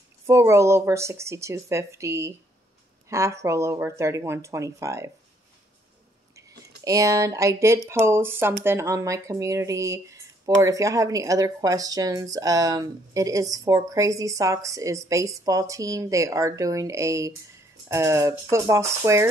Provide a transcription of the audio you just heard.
Full rollover $62.50. Half rollover $31.25. And I did post something on my community board. If y'all have any other questions, it is for Crazy Socks is baseball team. They are doing a football square.